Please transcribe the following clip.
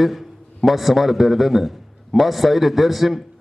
Ma sima rê berveme. Ma sayîrê Dêrsim.